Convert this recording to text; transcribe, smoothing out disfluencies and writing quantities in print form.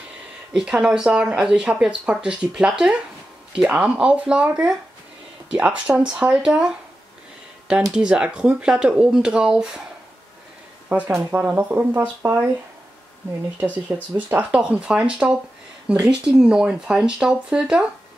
Ich kann euch sagen, also ich habe jetzt praktisch die Platte, die Armauflage, die Abstandshalter, dann diese Acrylplatte oben drauf. Ich weiß gar nicht, war da noch irgendwas bei? Nee, nicht, dass ich jetzt wüsste. Ach doch, ein Feinstaub, einen richtigen neuen Feinstaubfilter.